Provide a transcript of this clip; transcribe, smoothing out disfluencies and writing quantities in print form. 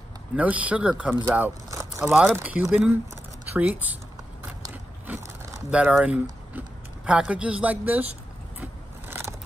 No sugar comes out. A lot of Cuban treats that are in packages like this.